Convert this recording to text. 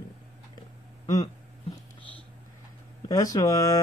Last one.